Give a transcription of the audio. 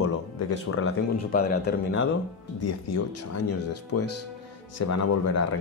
De que su relación con su padre ha terminado, 18 años después se van a volver a